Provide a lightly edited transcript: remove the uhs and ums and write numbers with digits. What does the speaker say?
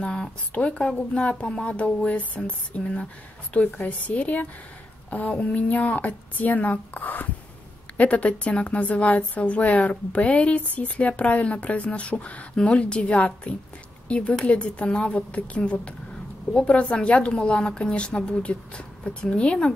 Стойкая губная помада у Essence, именно стойкая серия. У меня оттенок, этот оттенок называется Wear Berries, если я правильно произношу, 09. И выглядит она вот таким вот образом. Я думала, она, конечно, будет потемнее.